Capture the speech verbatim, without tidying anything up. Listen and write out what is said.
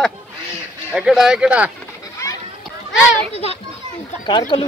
একেডা একেডা। কার কলম?